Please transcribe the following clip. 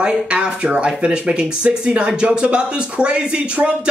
Right after I finish making 69 jokes about this crazy Trump